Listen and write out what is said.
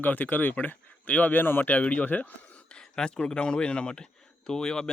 અગાઉથી કરવી પડે. તો એવા બહેનો માટે આ વિડીયો છે, રાજકોટ ગ્રાઉન્ડ હોય એના માટે. તો એવા.